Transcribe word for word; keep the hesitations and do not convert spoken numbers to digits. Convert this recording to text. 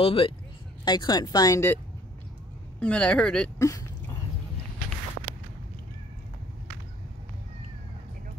But I couldn't find it. But I heard it.